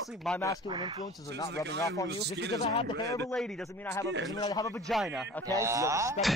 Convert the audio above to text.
My masculine influences are not rubbing off on you. Just because I have the hair of a lady doesn't mean I have a vagina, okay?